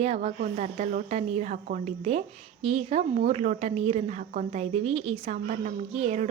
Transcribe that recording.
ಅವಾಗ ಒಂದು ಅರ್ಧ ಲೋಟ ನೀರು ಹಾಕ್ಕೊಂಡಿದ್ದೆ. ಈಗ 3 ಲೋಟ ನೀರನ್ನು ಹಾಕ್ಕೊತಾ ಇದ್ದೀವಿ. ಈ ಸಾಂಬಾರು ನಮಗೆ 2.